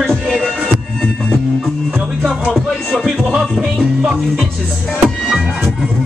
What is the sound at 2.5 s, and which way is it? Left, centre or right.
Music, centre.